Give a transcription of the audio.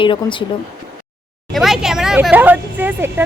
এইরকম ছিল। এবার ক্যামেরা। এটা হচ্ছে সেক্টর।